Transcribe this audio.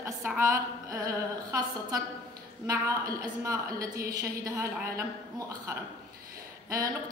الأسعار، خاصة مع الأزمة التي شهدها العالم مؤخرا. نقطة.